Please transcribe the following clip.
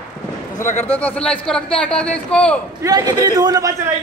तसला कर दे, तसला इसको रख दे, हटा दे इसको। ये कितनी धूल बच रही।